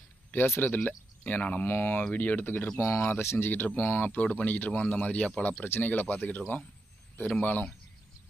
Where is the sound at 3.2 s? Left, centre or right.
Left.